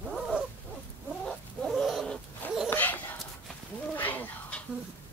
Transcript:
Hello. Hello.